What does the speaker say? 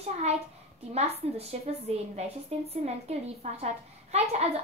Sicherheit die Masten des Schiffes sehen, welches den Zement geliefert hat. Reite also.